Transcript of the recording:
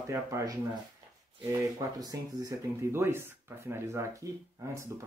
Até a página 472, para finalizar aqui, antes do